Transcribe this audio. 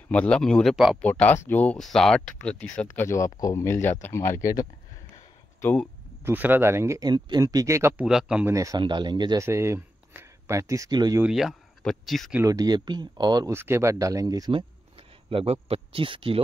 मतलब muriate of potash जो 60% का जो आपको मिल जाता है मार्केट में। तो दूसरा डालेंगे NPK का पूरा कॉम्बिनेशन डालेंगे, जैसे 35 kilo urea, 25 kilo DAP और उसके बाद डालेंगे इसमें लगभग 25 किलो।